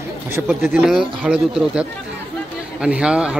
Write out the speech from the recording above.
अशा पद्धतीनं हळद उतरवतात आणि ह्या.